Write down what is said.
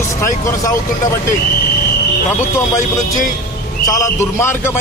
Strike కొనసాగుతుండబట్టి ప్రభుత్వం వైపు నుంచి చాలా దుర్మార్గమైన.